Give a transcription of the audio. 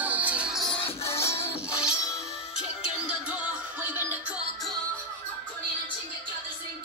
Kicking the door, waving the coco.